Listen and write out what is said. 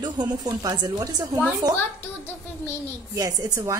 Do homophone puzzle. What is a homophone? One word, two different meanings. Yes, it's a one.